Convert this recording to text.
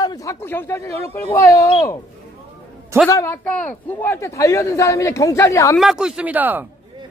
자꾸 경찰들이 여기로 끌고 와요. 저 사람 아까 후보한테 달려든 사람인데 경찰이 안 막고 있습니다.